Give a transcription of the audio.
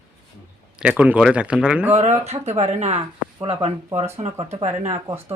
এখন ঘরে থাকতে পারেন না? ঘরে থাকতে পারে না, পোলাপান পড়াশোনা করতে পারে না, কষ্ট।